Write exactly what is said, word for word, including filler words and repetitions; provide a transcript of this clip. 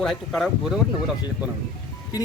आहे तो काढा बरोबर नव्वद वर्षाच्या कोणामध्ये. तिने.